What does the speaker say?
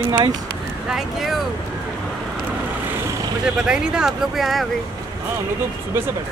Nice. Thank you. मुझे पता ही नहीं था आप लोग भी आए अभी। हाँ, हम लोग तो सुबह से बैठे।